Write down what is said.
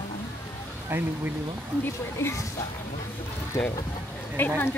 Ay, hindi pwede ba? Hindi pwede. No. 800.